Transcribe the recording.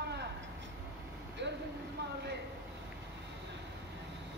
சும்மா வருது.